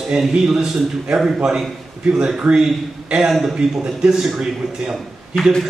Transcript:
And he listened to everybody, the people that agreed and the people that disagreed with him. He did.